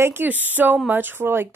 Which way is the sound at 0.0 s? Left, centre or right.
Right.